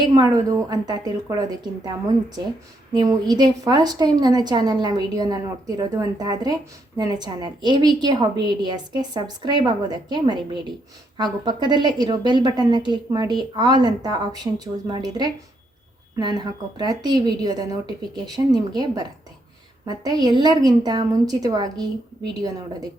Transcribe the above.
ಹೇಗೆ ಮಾಡೋದು ಅಂತ ತಿಳ್ಕೊಳ್ಳೋದಕ್ಕಿಂತ ಮುಂಚೆ ನೀವು ಇದೇ ಫಸ್ಟ್ ಟೈಮ್ ನನ್ನ ಚಾನಲ್ನ ವೀಡಿಯೋನ ನೋಡ್ತಿರೋದು ಅಂತ ಆದರೆ ನನ್ನ channel AVK hobby ಐಡಿಯಾಸ್ಗೆ subscribe ಆಗೋದಕ್ಕೆ ಮರಿಬೇಡಿ. ಹಾಗೂ ಪಕ್ಕದಲ್ಲೇ ಇರೋ ಬೆಲ್ ಬಟನ್ನ ಕ್ಲಿಕ್ ಮಾಡಿ ಆಲ್ ಅಂತ ಆಪ್ಷನ್ ಚೂಸ್ ಮಾಡಿದರೆ ನಾನು ಹಾಕೋ ಪ್ರತಿ ವಿಡಿಯೋದ ನೋಟಿಫಿಕೇಷನ್ ನಿಮಗೆ ಬರುತ್ತೆ. ಮತ್ತು ಎಲ್ಲರಿಗಿಂತ ಮುಂಚಿತವಾಗಿ ವಿಡಿಯೋ ನೋಡೋದಕ್ಕೆ.